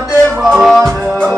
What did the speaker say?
The water.